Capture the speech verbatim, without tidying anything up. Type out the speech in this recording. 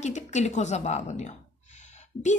Gidip glikoza bağlanıyor. Biz